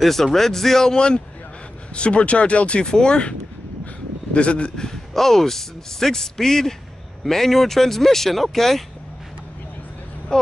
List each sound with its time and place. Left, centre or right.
0.0 s a man's voice: centre
0.9 s speech: left
5.1 s a man's voice: centre
10.3 s a man's voice: centre